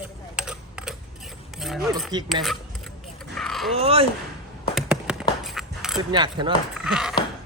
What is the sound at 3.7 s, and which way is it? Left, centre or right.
Speech, right.